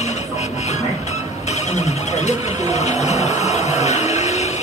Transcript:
2ถูกไหม แต่เรื่องการ์ตูน